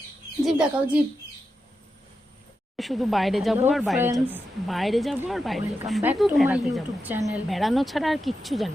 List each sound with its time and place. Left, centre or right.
0.4 s a woman's voice: centre
2.7 s a woman's voice: centre